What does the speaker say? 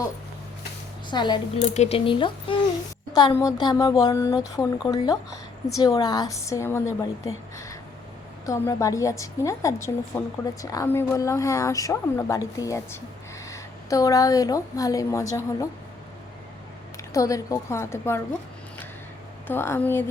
স্যালাডগুলো কেটে নিল। তার মধ্যে আমার বড় ননদ ফোন করলো যে ওরা আসছে আমাদের বাড়িতে, তো আমরা বাড়ি আছি কি না তার জন্য ফোন করেছে। আমি বললাম হ্যাঁ আসো, আমরা বাড়িতেই আছি। তো ওরাও এলো, ভালোই মজা হলো, তো ওদেরকেও খাওয়াতে পারবো। তো আমি।